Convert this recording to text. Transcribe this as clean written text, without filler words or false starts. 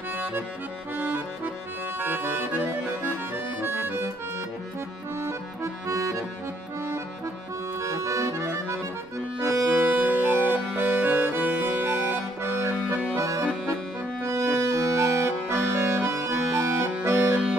(no speech)